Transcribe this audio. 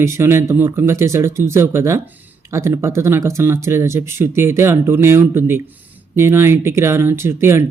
విషయంలో ఎంత మూర్ఖంగా చేశాడో చూసావు కదా, అతని పద్ధతి నాకు అసలు నచ్చలేదని చెప్పి శృతి అయితే అంటూనే ఉంటుంది. నేను ఆ ఇంటికి రాను అని శృతి.